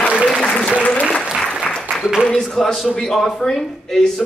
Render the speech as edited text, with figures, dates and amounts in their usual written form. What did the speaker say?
Ladies and gentlemen, the Burmese class will be offering a